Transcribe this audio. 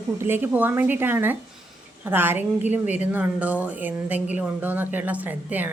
കൂട്ടിലേക്ക് പോകാൻ വേണ്ടിയിട്ടാണ്. അതാരെങ്കിലും വരുന്നുണ്ടോ എന്തെങ്കിലും ഉണ്ടോ എന്നൊക്കെയുള്ള ശ്രദ്ധയാണ്.